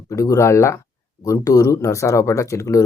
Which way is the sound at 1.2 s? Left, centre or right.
Left.